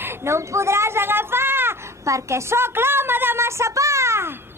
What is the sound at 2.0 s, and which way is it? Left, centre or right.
A woman's voice, right.